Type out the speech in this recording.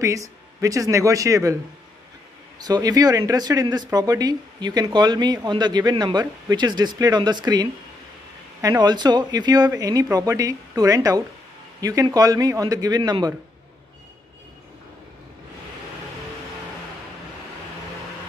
Which is negotiable. So if you are interested in this property, you can call me on the given number which is displayed on the screen. And also if you have any property to rent out, you can call me on the given number.